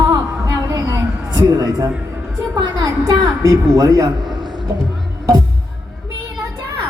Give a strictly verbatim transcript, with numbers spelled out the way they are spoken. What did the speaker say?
อบแมวได้ไง ชื่ออะไรจ๊ะ ชื่อปาหนันจ้า มีผัวหรือยัง มีแล้วจ้า